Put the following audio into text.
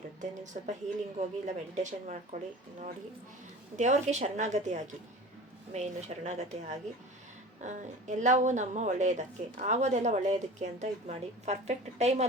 ಇರುತ್ತೆ. ನೀವು ಸ್ವಲ್ಪ ಹೀಲಿಂಗ್ ಹೋಗಿ, ಇಲ್ಲ ಮೆಡಿಟೇಷನ್ ಮಾಡ್ಕೊಳ್ಳಿ, ನೋಡಿ. ದೇವ್ರಿಗೆ ಶರಣಾಗತಿಯಾಗಿ, ಮೇಯ್ನು ಶರಣಾಗತಿ ಆಗಿ, ಎಲ್ಲವೂ ನಮ್ಮ ಒಳ್ಳೆಯದಕ್ಕೆ, ಆಗೋದೆಲ್ಲ ಒಳ್ಳೆಯದಕ್ಕೆ ಅಂತ ಇದು ಮಾಡಿ. ಪರ್ಫೆಕ್ಟ್ ಟೈಮಲ್ಲಿ.